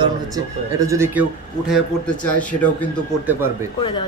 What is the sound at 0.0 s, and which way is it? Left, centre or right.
Speech, centre.